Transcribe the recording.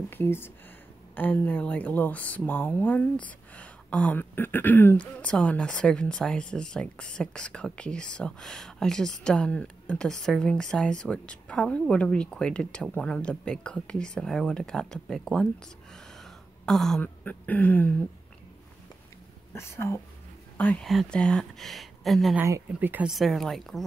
Cookies, and they're like little small ones. So in a serving size is like 6 cookies. So I just done the serving size, which probably would have equated to one of the big cookies if I would have got the big ones. So I had that, and then because they're like